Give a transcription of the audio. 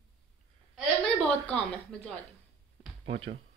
अरे मुझे बहुत काम है, मैं जा रही हूँ। पहुँचो।